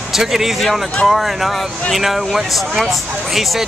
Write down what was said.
Took it easy on the car, and you know, once he said